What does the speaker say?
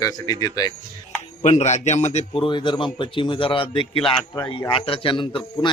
शेतकऱ्यासाठी देत आहे. पण राज्यामध्ये पूर्व विदर्भ आणि पश्चिम विदर्भात देखील 18च्या नंतर पुन्हा.